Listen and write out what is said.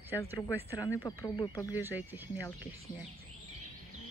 Сейчас с другой стороны попробую поближе этих мелких снять.